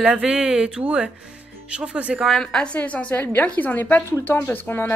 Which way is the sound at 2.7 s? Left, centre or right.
Left.